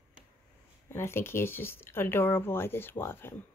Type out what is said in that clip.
And I think he is just adorable. I just love him.